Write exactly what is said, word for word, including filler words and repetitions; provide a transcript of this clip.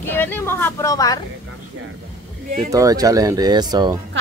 Aquí venimos a probar. De todo echarle, Henry, eso.